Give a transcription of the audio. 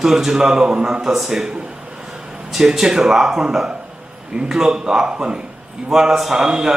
చిత్తూరు జిల్లాలో ఉన్నంతసేపు చర్చకు రాకుండా ఇంట్లో దాక్కుని ఇవాళ సడన్గా.